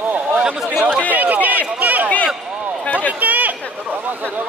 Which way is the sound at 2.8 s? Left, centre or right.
Left.